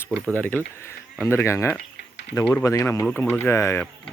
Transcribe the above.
பொறுப்புதாரிகள் வந்திருக்காங்க. இந்த ஊர் பார்த்திங்கன்னா முழுக்க முழுக்க.